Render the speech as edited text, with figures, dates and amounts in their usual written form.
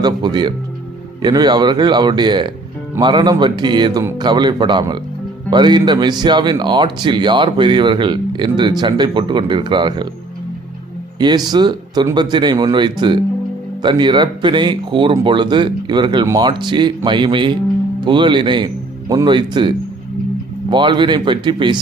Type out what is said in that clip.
புதியர். எனவே அவர்கள் அவருடைய மரணம் பற்றி ஏதும் கவலைப்படாமல் வருகின்ற மெசியாவின் ஆட்சியில் யார் பெரியவர்கள் என்று சண்டை போட்டுக் கொண்டிருக்கிறார்கள். இயேசு துன்பத்தினை முன்வைத்து தன் இறப்பினை கூறும் பொழுது இவர்கள் மாட்சி, மகிமை, புகழினை முன்வைத்து வாழ்வினை பற்றி பேசி.